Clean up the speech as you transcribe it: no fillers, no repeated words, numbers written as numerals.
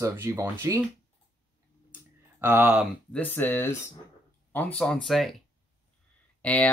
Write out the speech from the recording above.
Of Givenchy. This is Insensé.